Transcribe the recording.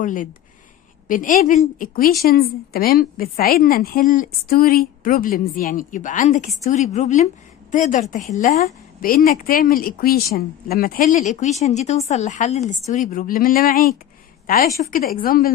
World بنقابل equations، تمام، بتساعدنا نحل story problems. يعني يبقى عندك story problem تقدر تحلها بانك تعمل equation، لما تحل ال equation دي توصل لحل ال story problem اللي معاك. تعالى شوف كده example.